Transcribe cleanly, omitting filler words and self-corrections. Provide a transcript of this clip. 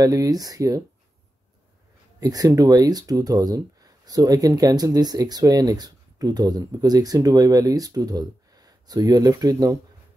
Value is here, x into y is 2000. So I can cancel this xy and x 2000 because x into y value is 2000. So you are left with now.